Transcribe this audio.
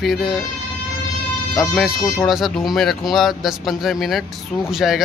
फिर अब मैं इसको थोड़ा सा धूप में रखूँगा, 10-15 मिनट सूख जाएगा।